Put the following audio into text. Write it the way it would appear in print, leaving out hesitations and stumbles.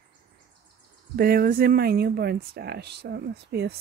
But it was in my newborn stash, so it must be a